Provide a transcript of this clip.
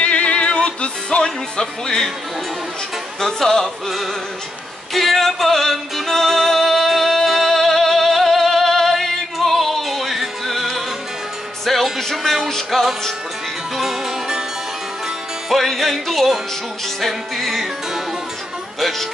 De sonhos aflitos das aves que abandonei noite, céu dos meus casos perdidos, vêm de longe os sentidos das.